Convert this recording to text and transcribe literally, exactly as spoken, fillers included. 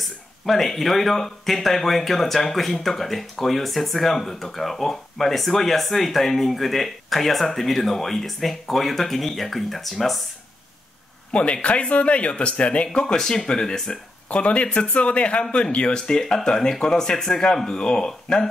まあね、いろいろ天体望遠鏡のジャンク品とかで、こういう接眼部とかを、まあね、すごい安いタイミングで買い漁ってみるのもいいですね。こういう時に役に立ちます。もうね、改造内容としてはね、ごくシンプルです。このね、筒をね、半分利用して、あとはね、この接眼部をなん